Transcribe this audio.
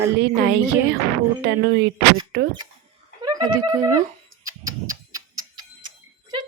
ಅಲ್ಲಿ ನಾಯಿಗೆ ಊಟನೂ ಇಟ್ಬಿಟ್ಟು ಅದಕ್ಕೂ.